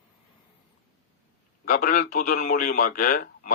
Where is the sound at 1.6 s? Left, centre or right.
Left.